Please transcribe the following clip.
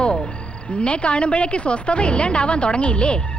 എന്നെ കാണുമ്പോഴേക്ക് സ്വസ്ഥത ഇല്ലാണ്ടാവാൻ തുടങ്ങിയില്ലേ?